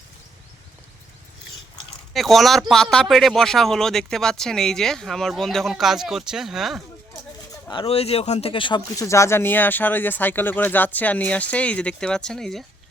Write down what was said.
কলার পাতা পেড়ে বসা হলো, দেখতে পাচ্ছেন এই যে আমার বন্ধু এখন কাজ করছে। হ্যাঁ, আর ওই যে ওখান থেকে সবকিছু যা যা নিয়ে আসার ওই যে সাইকেলে করে যাচ্ছে আর নিয়ে আসছে, এই যে দেখতে পাচ্ছেন এই যে।